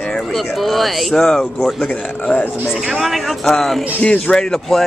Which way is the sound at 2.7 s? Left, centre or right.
Centre.